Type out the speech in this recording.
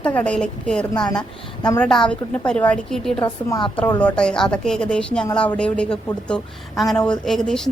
കടയിലേക്ക് കയറുന്നതാണ്. നമ്മുടെ ഡാവിക്കുട്ടിന് പരിപാടിക്ക് കിട്ടിയ ഡ്രസ്സ് മാത്രമേ ഉള്ളൂ കേട്ടോ. അതൊക്കെ ഏകദേശം ഞങ്ങൾ അവിടെ ഇവിടെയൊക്കെ കൊടുത്തു. അങ്ങനെ ഏകദേശം.